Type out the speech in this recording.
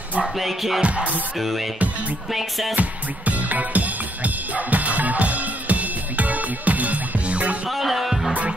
Make it, do it, makes us harder.